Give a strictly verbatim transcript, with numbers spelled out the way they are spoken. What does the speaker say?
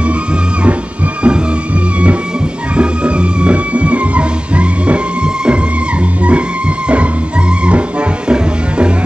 (no speech)